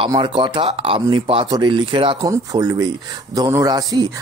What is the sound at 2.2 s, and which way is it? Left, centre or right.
Speech, right.